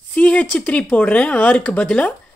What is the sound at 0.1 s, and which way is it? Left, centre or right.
Speech, left.